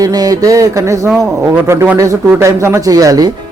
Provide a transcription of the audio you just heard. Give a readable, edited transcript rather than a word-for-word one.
అయితే కనీసం ఒక 21 డేస్ 2 టైమ్స్ అన్నా చేయాలి.